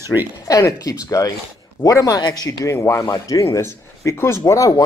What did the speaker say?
3, and it keeps going. What am I actually doing? Why am I doing this? Because what I want